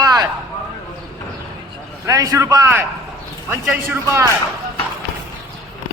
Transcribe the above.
83 रुपये, 85 रुपये.